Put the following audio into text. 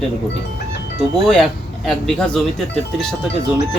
কোটি। তবুও এক বিঘা জমিতে 33 শতকের জমিতে।